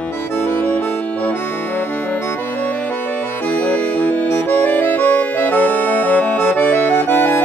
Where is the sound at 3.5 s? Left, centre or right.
Left.